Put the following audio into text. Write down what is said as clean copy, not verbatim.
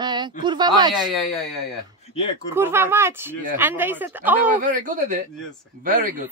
Kurwa mać. Yeah. Yeah, kurwa mać. Yes. And they said, And they were very good at it. Yes. Very good.